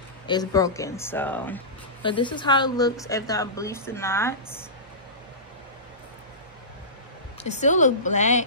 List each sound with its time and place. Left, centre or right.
0.3 s a woman's voice: centre
2.0 s a woman's voice: centre
7.4 s speech: left